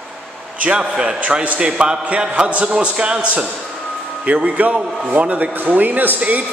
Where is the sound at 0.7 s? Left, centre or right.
Centre.